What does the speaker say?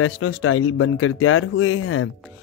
Vaishno style बनकर तैयार हुए हैं।